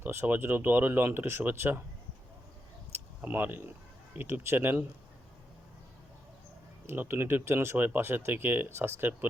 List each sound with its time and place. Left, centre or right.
0.0 s speech: right
2.9 s a sound: right
4.1 s speech: right
6.8 s speech: right